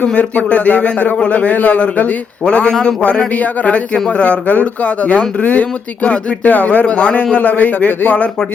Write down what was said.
மேற்பட்ட தேவேந்திர குல வேளாளர்கள் உலகெங்கும் பரவி கிடக்கின்றார்கள் என்று குறிப்பிட்ட அவர், மாநிலங்களவை வேட்பாளர்.